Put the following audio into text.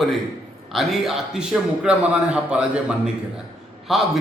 आणि अतिशय मोकळ्या मनाने हा पराजय मान्य केला. हा.